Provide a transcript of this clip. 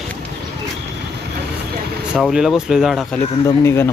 सावलीला बसलोय झाडाखाली, पण दम निघाना.